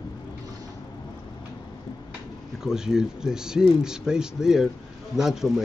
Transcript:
Because they're seeing space there, not from a